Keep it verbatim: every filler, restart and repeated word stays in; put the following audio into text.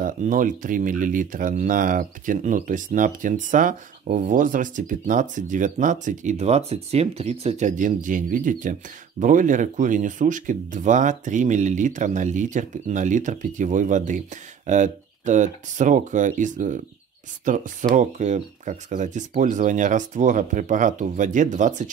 ноль целых три миллилитра на птен-, ну, то есть на птенца в возрасте пятнадцать девятнадцать и двадцать семь тридцать один день. Видите? Бройлеры, куры, несушки два-три миллилитра на литр, на литр питьевой воды. Срок, срок, как сказать, использования раствора препарату в воде двадцать